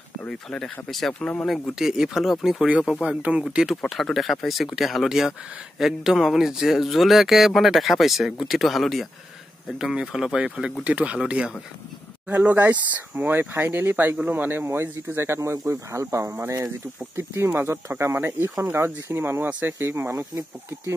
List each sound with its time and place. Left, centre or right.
0.3 s speech: centre
1.8 s speech: centre; by 18.5 s right
18.8 s speech: right